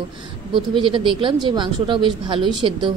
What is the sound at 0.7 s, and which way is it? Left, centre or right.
Speech, centre.